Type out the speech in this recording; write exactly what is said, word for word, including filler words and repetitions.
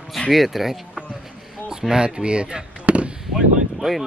It's weird, right? It's mad weird. Wait.